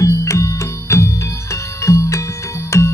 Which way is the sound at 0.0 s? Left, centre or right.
Left.